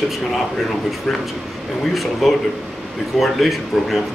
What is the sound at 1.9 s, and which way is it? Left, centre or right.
Speech, centre.